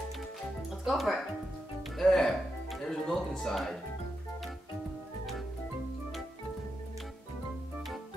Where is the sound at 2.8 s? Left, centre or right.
Centre.